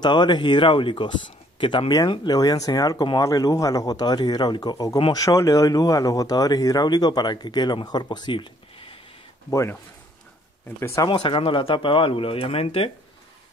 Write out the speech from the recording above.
Botadores hidráulicos, que también les voy a enseñar cómo darle luz a los botadores hidráulicos, o cómo yo le doy luz a los botadores hidráulicos para que quede lo mejor posible. Bueno, empezamos sacando la tapa de válvula, obviamente.